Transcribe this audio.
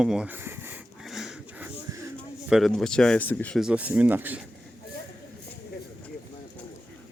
Передбачає собі щось зовсім інакше.